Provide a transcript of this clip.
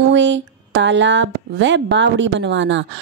कुएं, तालाब व बावड़ी बनवाना।